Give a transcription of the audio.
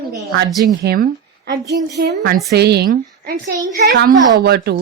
Urging him. Urging him. And saying, And saying, "Help Come over to